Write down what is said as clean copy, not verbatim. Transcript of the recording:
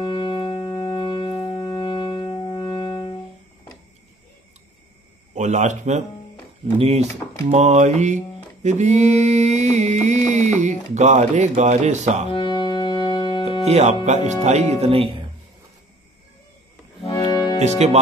और लास्ट में नी माई री गा रे गा रे सा। तो ये आपका स्थायी इतना ही है। इसके बाद।